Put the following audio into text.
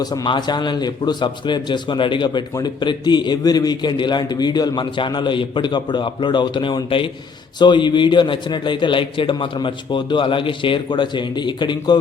కోసం మా ఛానల్ని ఎప్పుడూ సబ్స్క్రైబ్ చేసుకొని రెడీగా పెట్టుకోండి. ప్రతి ఎవ్రీ వీకెండ్ ఇలాంటి వీడియోలు మన ఛానల్లో ఎప్పటికప్పుడు అప్లోడ్ అవుతూనే ఉంటాయి. సో ఈ వీడియో నచ్చినట్లయితే లైక్ చేయడం మాత్రం మర్చిపోవద్దు, అలాగే షేర్ కూడా చేయండి. ఇక్కడ ఇంకో